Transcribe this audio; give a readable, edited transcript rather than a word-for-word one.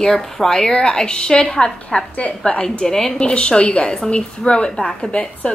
Year prior. I should have kept it, but I didn't. Let me just show you guys. Let me throw it back a bit. So